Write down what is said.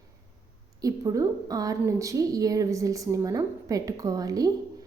ఇప్పుడు 6 నుంచి 7 విజిల్స్ని మనం పెట్టుకోవాలి.